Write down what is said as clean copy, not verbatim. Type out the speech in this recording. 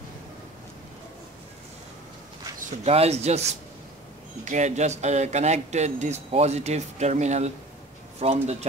So guys, just connected this positive terminal from the